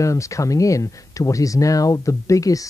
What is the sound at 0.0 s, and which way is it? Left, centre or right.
Speech, left.